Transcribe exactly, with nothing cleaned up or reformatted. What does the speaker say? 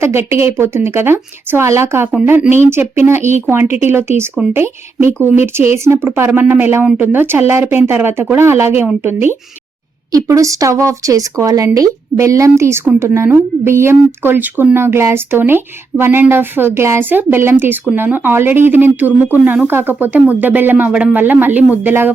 గట్టిగా అయిపోతుంది కదా. సో అలా కాకుండా నేను చెప్పిన ఈ క్వాంటిటీలో తీసుకుంటే మీకు మీరు చేసినప్పుడు పరమన్నం ఎలా ఉంటుందో చల్లారిపోయిన తర్వాత కూడా అలాగే ఉంటుంది. ఇప్పుడు స్టవ్ ఆఫ్ చేసుకోవాలండి. బెల్లం తీసుకుంటున్నాను. బియ్యం కొలుచుకున్న గ్లాస్తోనే one and half glass బెల్లం తీసుకున్నాను. ఆల్రెడీ ఇది నేను తురుముకున్నాను, కాకపోతే ముద్ద బెల్లం అవ్వడం వల్ల మళ్ళీ ముద్దలాగా.